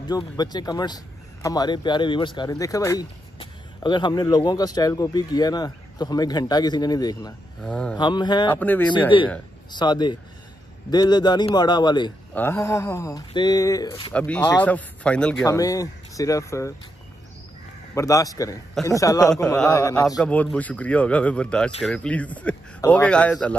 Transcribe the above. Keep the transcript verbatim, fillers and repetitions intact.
जो बच्चे कमेंट्स हमारे प्यारे व्यूअर्स कर रहे हैं, देखो भाई, अगर हमने लोगों का स्टाइल कॉपी किया ना तो हमें घंटा किसी ने नहीं देखना। हाँ, हम हैं अपने वे में आए सीधे हैं। सादे दिल दानी माड़ा वाले। ते अभी शेख साहब फाइनल गया, हमें सिर्फ बर्दाश्त करें, इंशाअल्लाह आपको मजा आएगा। आपका बहुत बहुत शुक्रिया होगा, हमें बर्दाश्त करें please. Okay guys, Allah.